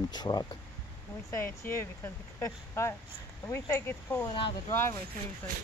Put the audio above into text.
Truck. We say it's you because we think it's pulling out of the driveway, so we say.